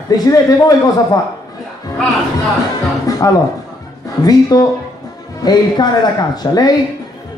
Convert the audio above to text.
Decidete voi cosa fa. Allora, Vito è il cane da caccia, lei?